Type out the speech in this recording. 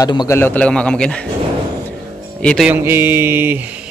Magalaw talaga mga kamukil. Ito yung